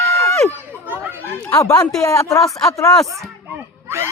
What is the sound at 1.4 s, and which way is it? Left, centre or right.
Speech, left.